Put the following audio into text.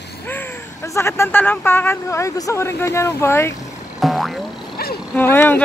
Ang sakit ng talampakan ko. Ay, gusto ko rin ganyan ng bike. Ay, ang